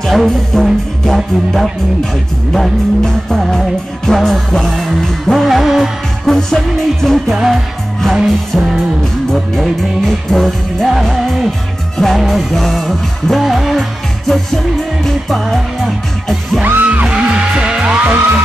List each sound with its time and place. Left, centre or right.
0.0 s music: centre
16.8 s music: right